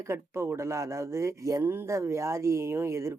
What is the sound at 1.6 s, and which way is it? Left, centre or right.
Speech, right.